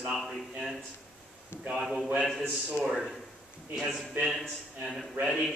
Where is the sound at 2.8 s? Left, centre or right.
Centre.